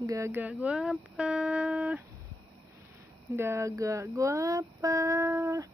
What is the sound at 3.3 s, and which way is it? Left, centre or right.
Speech, centre.